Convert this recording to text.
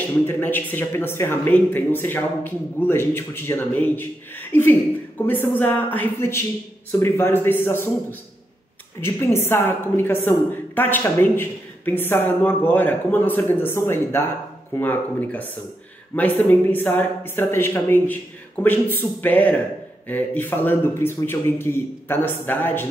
Uma internet que seja apenas ferramenta e não seja algo que engula a gente cotidianamente. Enfim, começamos a refletir sobre vários desses assuntos. De pensar a comunicação taticamente, pensar no agora, como a nossa organização vai lidar com a comunicação, mas também pensar estrategicamente, como a gente supera, e falando principalmente alguém que está na cidade,